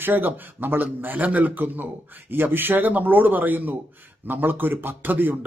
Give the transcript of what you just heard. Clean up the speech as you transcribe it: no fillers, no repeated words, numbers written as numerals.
അഭിഷേകം നമ്മൾ നിലനിൽക്കുന്നു. ഈ അഭിഷേകം നമ്മളോട് പറയുന്നു, നമ്മൾക്കൊരു പദ്ധതിയുണ്ട്.